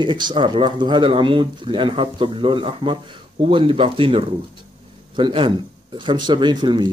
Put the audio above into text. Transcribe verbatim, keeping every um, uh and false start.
XR. لاحظوا هذا العمود اللي أنا حاطه باللون الأحمر هو اللي بيعطيني ال root. فالآن خمسة وسبعين في المية.